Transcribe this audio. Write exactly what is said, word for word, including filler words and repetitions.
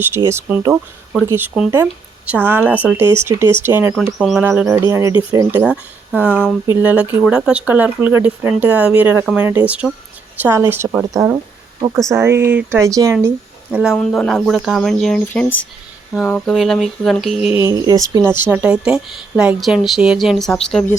చేసుకుంటూ ఉడికించుకుంటే చాలా అసలు టేస్టీ టేస్టీ అయినటువంటి పొంగనాలు రెడీ అండి. డిఫరెంట్గా పిల్లలకి కూడా కొంచెం కలర్ఫుల్గా డిఫరెంట్గా వేరే రకమైన టేస్ట్ చాలా ఇష్టపడతారు. ఒకసారి ట్రై చేయండి, ఎలా ఉందో నాకు కూడా కామెంట్ చేయండి ఫ్రెండ్స్. ఒకవేళ మీకు కనుక ఈ రెసిపీ నచ్చినట్టయితే లైక్ చేయండి, షేర్ చేయండి, సబ్స్క్రైబ్.